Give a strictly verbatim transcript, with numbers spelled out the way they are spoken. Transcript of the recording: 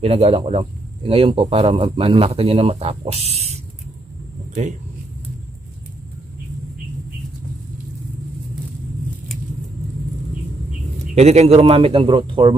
Pinagalan ko lang. E ngayon po, para makita nyo na matapos. Okay. Pwede kayong gumamit ng growth hormone.